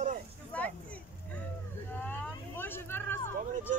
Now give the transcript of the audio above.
Може верно.